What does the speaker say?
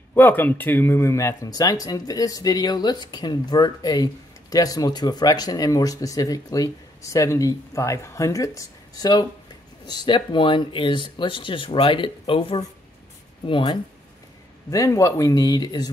Welcome to MooMoo Math and Science. In this video, let's convert a decimal to a fraction, and more specifically, 75 hundredths. So step one is let's just write it over 1. Then what we need is